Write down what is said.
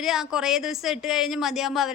കുറേ ദിവസം ഇട്ട് കഴിഞ്ഞ് മതിയാകുമ്പോൾ അവർ.